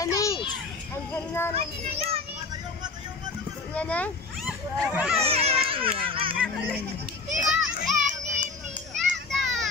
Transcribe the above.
Angelina.